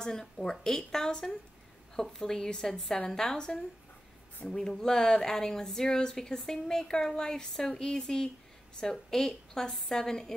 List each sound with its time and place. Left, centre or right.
0.0 s speech: centre